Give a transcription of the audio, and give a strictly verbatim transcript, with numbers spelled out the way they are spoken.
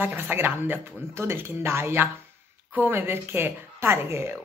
La casa grande appunto del Tindaya. Come? Perché pare che